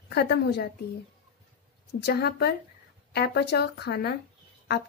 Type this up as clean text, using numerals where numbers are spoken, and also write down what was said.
खत्म हो जाती है, जहां पर अपचा खाना।